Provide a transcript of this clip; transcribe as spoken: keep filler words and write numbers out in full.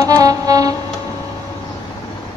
(no speech)